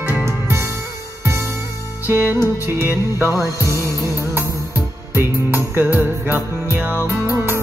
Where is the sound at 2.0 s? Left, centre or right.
Right.